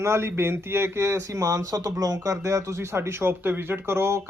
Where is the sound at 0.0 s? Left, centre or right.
Right.